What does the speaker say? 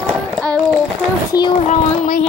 I will prove to you how long my hair.